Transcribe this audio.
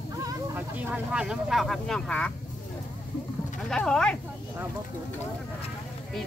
ข้าวจี่ฮ้อนๆ น้ำเช้าค่ะพี่น้องค่ะ มันได้เฮ้ย เอาบ่สุก ปี